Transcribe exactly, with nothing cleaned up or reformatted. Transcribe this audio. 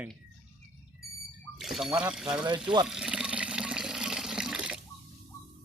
ต้องวัดครับใส่ไปเลยจวด